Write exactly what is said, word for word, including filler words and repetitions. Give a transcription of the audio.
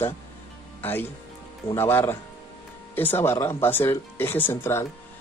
Ahí una barra. Esa barra va a ser el eje central.